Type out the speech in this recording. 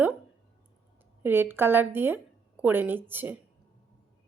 Red colour দিয়ে করে নিচ্ছে।